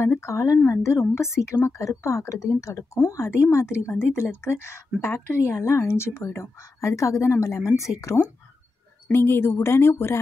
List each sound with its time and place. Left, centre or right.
0.2 s speech: left
9.0 s speech: left